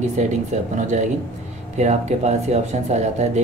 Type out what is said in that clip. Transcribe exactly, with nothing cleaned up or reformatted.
की सेटिंग से ओपन हो जाएगी। फिर आपके पास ये ऑप्शन आ जाता है।